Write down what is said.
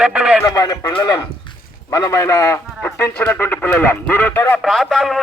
డబ్బులు ఆయన పిల్లలం, మనం ఆయన పుట్టించినటువంటి పిల్లలం. మీరు పాతాళ.